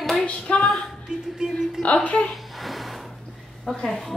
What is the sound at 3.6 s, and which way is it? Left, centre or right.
Speech, centre.